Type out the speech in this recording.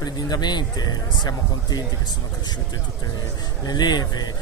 Splendidamente, siamo contenti che sono cresciute tutte le leve.